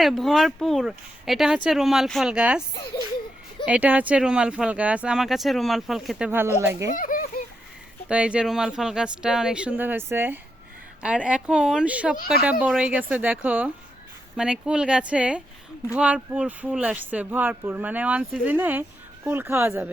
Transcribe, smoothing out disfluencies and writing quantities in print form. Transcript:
ভরপুর। এটা হচ্ছে রুমাল ফল গাছ, এটা হচ্ছে রুমাল ফল গাছ। আমার কাছে রুমাল ফল খেতে ভালো লাগে। তো এই যে রুমাল ফল গাছটা অনেক সুন্দর হয়েছে। আর এখন সব কটা বড়ই গেছে দেখো, মানে কুল গাছে ভরপুর ফুল আসছে, ভরপুর, মানে ওয়ান সিজনে কুল খাওয়া যাবে।